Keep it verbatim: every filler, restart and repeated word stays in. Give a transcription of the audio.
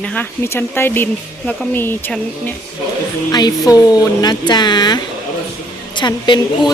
นะคะ มีชั้นใต้ดินแล้วก็มีชั้นเนี่ย iPhone นะจ๊ะ ฉันเป็นผู้